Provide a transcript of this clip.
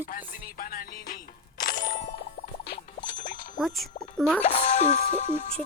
Maç 3.